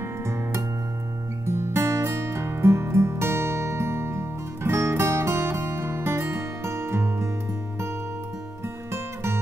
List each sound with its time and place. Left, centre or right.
0.3 s music: right
8.9 s music: right